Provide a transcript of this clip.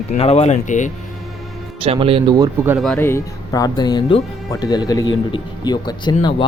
నడవాలంటే శ్రమల యందు ఓర్పు గలవారై ప్రార్థన యందు పట్టుదల కలిగి ఉండుడి. ఈ యొక్క చిన్న.